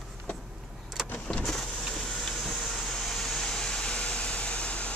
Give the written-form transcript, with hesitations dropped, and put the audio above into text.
(no speech)